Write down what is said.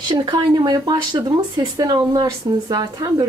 Şimdi kaynamaya başladı mı sesten anlarsınız zaten. Böyle.